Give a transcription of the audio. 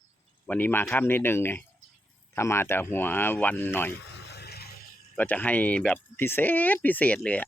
วันนี้มาค่ำนิดนึงไง ถ้ามาแต่หัววันหน่อย ก็จะให้แบบพิเศษพิเศษเลยอะ